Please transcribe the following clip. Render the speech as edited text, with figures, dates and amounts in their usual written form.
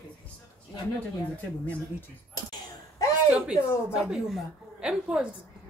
I'm not taking the table, me, I'm eating. Stop it. No, Stop it. Majuma. Pause.